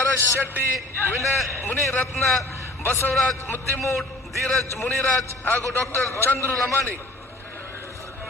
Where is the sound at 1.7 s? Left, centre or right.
Left.